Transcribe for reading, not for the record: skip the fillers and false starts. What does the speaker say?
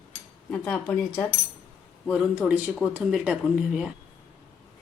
आता आपण ह्याच्यात वरून थोडीशी कोथिंबीर टाकून घेऊया.